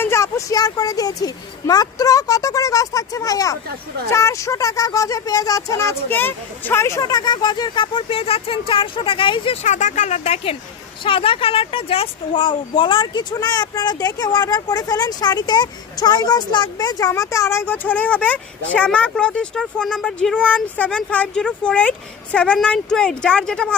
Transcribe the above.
যে আপু শেয়ার করে দিয়েছি। মাত্র কত করে গজ থাকছে ভাইয়া? 400 টাকা গজে পেয়ে যাচ্ছেন আজকে। 600 টাকা গজের কাপড় পেয়ে যাচ্ছেন 400 টাকা। এই যে সাদা কালার দেখেন, সাদা কালারটা জাস্ট ওয়াও, বলার কিছু নাই। আপনারা দেখে অর্ডার করে ফেলেন। শাড়িতে 6 গজ লাগবে, জামাতে 2.5 গজ হলেই হবে। শ্যামা cloth store, phone number 01750487928। যার যেটা ভালো।